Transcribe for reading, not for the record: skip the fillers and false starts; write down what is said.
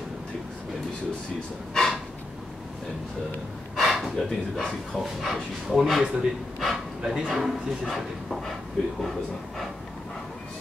Takes and this will cease. And the other thing is, does he cough? Does she cough? Only yesterday. Like this since yesterday. Wait, hold first.